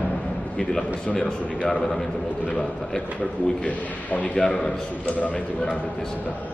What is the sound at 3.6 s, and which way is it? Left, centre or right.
Speech, left.